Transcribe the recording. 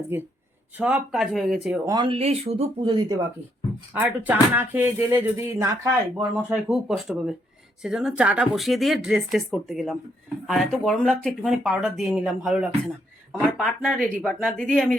আজকে সব কাজ হয়ে গেছে, অনলি শুধু পুজো দিতে বাকি। আর একটু চা না খেয়ে গেলে যদি না খাই বরমশাই খুব কষ্ট পাবে, সেজন্য চাটা বসিয়ে দিয়ে ড্রেস ট্রেস করতে গেলাম। আর এত গরম লাগছে, একটুখানি পাউডার দিয়ে নিলাম, ভালো লাগছে না। আমার partner ready, partner দিদি আমি।